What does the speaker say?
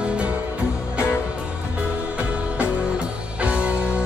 (no speech)